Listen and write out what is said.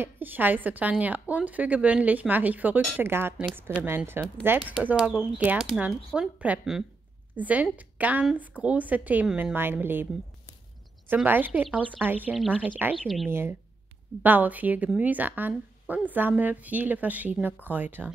Ich heiße Tanja und für gewöhnlich mache ich verrückte Gartenexperimente. Selbstversorgung, Gärtnern und Preppen sind ganz große Themen in meinem Leben. Zum Beispiel aus Eicheln mache ich Eichelmehl, baue viel Gemüse an und sammle viele verschiedene Kräuter.